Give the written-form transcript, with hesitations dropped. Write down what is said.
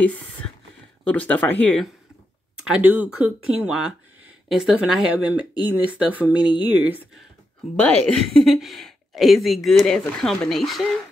This little stuff right here. I do cook quinoa and stuff, and I have been eating this stuff for many years. But is it good as a combination?